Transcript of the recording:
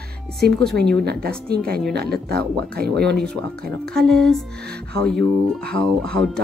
Same goes when you nak dusting kan, you nak letak what kind, what you want to use, what kind of colours, how